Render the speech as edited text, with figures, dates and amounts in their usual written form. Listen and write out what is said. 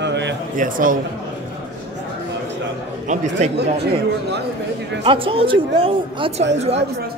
Oh, yeah. Yeah, so I'm just taking it out there. I told you, bro. I told you I was.